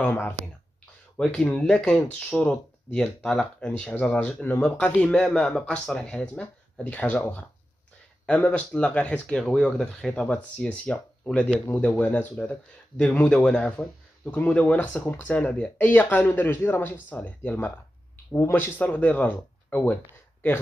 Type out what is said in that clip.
راهم عارفينها. ولكن لا كانت الشروط ديال الطلاق يعني شي حاجة الراجل انه ما بقى فيه ما بقاش صالح الحياة معاه، هذيك حاجة أخرى. اما باش تطلق غير حيت كيغويوك داك الخطابات السياسية ولا ديال المدونات ولا داك ديال المدونة عفوا، دوك المدونة خصك مقتنع بها. اي قانون دارو جديد راه ماشي في الصالح ديال المرأة وماشي في الصالح ديال الرجل. اولا.